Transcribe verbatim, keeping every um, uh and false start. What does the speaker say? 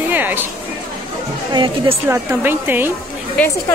reais. Aí aqui desse lado também tem. Esse está